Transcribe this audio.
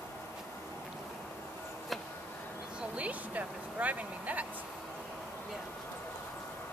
This leash stuff is driving me nuts. Yeah.